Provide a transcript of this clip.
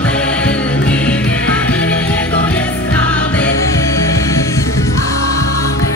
A imię Jego jest Amen.